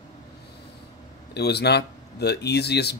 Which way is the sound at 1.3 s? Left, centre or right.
Left.